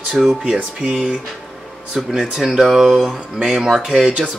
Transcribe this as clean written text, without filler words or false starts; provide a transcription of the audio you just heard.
2, PSP, Super Nintendo, MAME Arcade, just a